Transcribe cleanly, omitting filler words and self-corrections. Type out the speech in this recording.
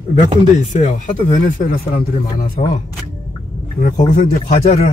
몇 군데 있어요. 하도 베네수엘라 사람들이 많아서. 그래서 거기서 이제 과자를.